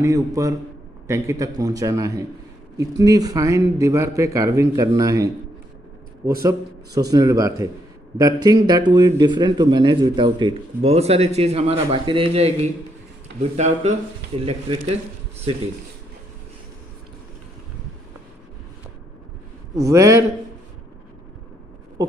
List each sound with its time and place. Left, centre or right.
0.0 s speech: centre
7.0 s speech: centre
19.7 s speech: centre